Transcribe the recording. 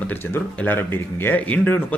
திருச்செந்தூர். எல்லாரும் எப்படி இருக்கீங்க? இன்று